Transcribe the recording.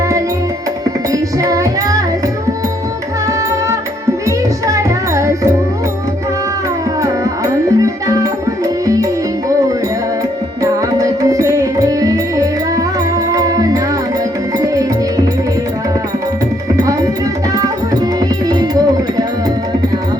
विषय सुखा, विषय सुखा, अमृताहुनी गोड नाम तुझे देवा, नाम तुझे देवा, अमृताहुनी गोड नाम.